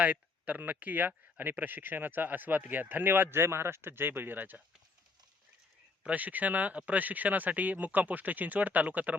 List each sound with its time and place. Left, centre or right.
0.0 s speech: right
6.0 s speech: right